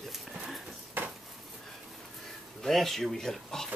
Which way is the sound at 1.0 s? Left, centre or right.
Right.